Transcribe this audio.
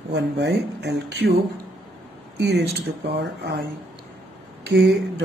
1 by L cube e raised to the power I k.